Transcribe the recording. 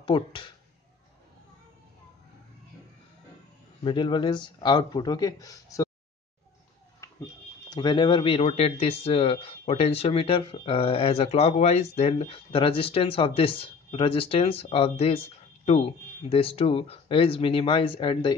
Output, middle one is output. Okay, so whenever we rotate this potentiometer as a clockwise, then the resistance of this two is minimized and the